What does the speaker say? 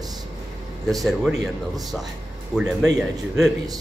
D aserwal yerna d ṣṣeḥ, ulamma yeɛǧeb bab-is.